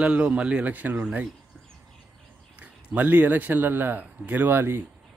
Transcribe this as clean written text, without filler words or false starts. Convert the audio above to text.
నెలల్లో మళ్ళీ ఎలక్షన్లు ఉన్నాయి. మళ్ళీ ఎలక్షన్లల్లో గెలవాలి.